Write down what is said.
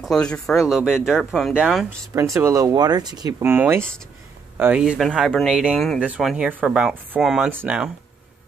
Closure for a little bit of dirt, put him down, sprints it with a little water to keep him moist. He's been hibernating, this one here, for about 4 months now.